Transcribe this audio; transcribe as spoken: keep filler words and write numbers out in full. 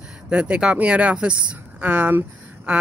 That they got me out of office. Um,